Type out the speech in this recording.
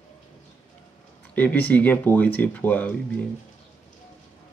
Epi si gen po retire po a wi byen.